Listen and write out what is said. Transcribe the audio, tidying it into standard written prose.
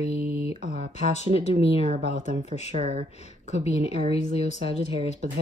Passionate demeanor about them for sure. Could be an Aries, Leo, Sagittarius, but they